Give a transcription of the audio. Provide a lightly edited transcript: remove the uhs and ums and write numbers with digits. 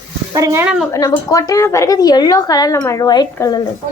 பாருங்க, நம்ம கொட்டின பிறகு அது எல்லோ கலர், நம்ம ஒயிட் கலரில் இருக்கும்.